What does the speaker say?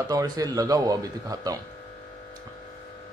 हूँ और इसे लगा हुआ भी दिखाता हूँ।